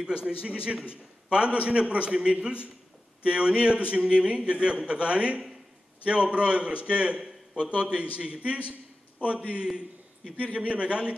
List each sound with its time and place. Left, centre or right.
0.0 s a man's voice: right
9.7 s a sound: right
10.3 s speech: right